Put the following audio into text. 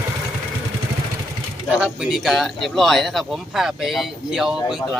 นะครับ มื้อนี้ก็เรียบร้อยนะครับ ผมพาไปเที่ยวเบิ่งตลาด